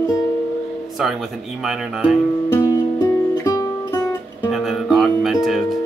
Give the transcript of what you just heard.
Starting with an E minor 9, and then an augmented